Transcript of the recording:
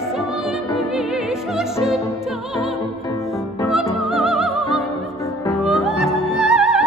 Soll mich erschüttern, nur dann, nur dann.